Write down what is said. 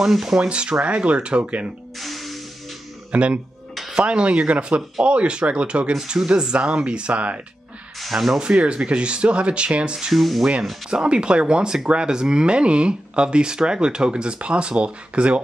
1-point straggler token. And then finally, you're going to flip all your straggler tokens to the zombie side. Now, no fears, because you still have a chance to win. Zombie player wants to grab as many of these straggler tokens as possible because they will